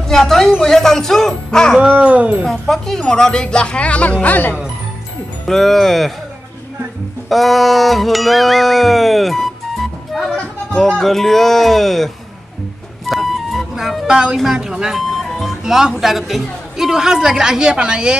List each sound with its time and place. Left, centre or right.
0.1 s music: centre
0.6 s speech: centre
1.8 s speech: right
2.4 s music: centre
3.0 s speech: centre; by 4.6 s left
5.5 s music: centre
7.2 s music: centre
11.0 s music: centre
13.1 s music: centre
14.1 s a woman's voice: centre
15.0 s music: centre
15.6 s a woman's voice: centre